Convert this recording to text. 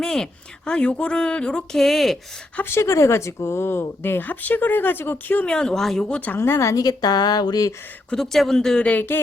아, 요거를 요렇게 합식을 해가지고, 네, 합식을 해가지고 키우면, 와, 요거 장난 아니겠다. 우리 구독자분들에게.